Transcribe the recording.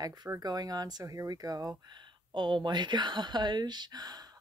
Fur going on, so here we go. Oh my gosh.